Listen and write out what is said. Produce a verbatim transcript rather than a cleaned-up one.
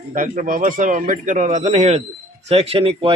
Doctor Baba Saheb Ambedkar ಅವರು ಅದನ್ನು ಹೇಳಿದ್ರು, ಶೈಕ್ಷಣಿಕವಾಗಿ.